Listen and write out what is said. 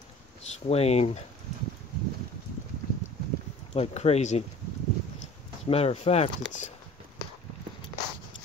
Swaying like crazy. As a matter of fact, it's